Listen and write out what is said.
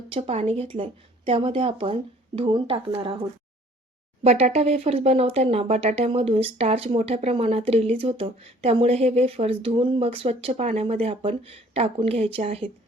स्वच्छ पाणी घेतलंय, त्यामध्ये आपण धुवून टाकणार आहोत. बटाटा वेफर्स बनवताना बटाट्यामधून स्टार्च मोठ्या प्रमाणात रिलीज होतं, त्यामुळे हे वेफर्स धुवून मग स्वच्छ पाण्यामध्ये आपण टाकून घ्यायचे आहेत.